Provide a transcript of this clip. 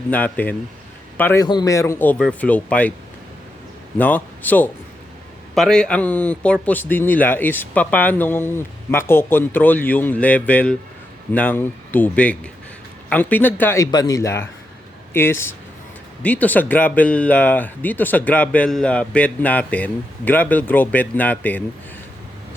Natin, parehong merong overflow pipe. No? So, ang purpose din nila is papanong makokontrol yung level ng tubig. Ang pinagkaiba nila is dito sa gravel bed natin, gravel grow bed natin,